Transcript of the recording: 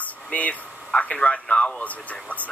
Me if I can ride narwhals with him. What's